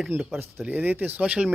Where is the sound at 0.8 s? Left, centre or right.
Right.